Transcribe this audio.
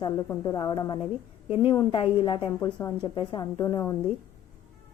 చల్లుకుంటూ రావడం అనేవి. ఎన్ని ఉంటాయి ఇలా టెంపుల్స్ అని చెప్పేసి అంటూనే ఉంది.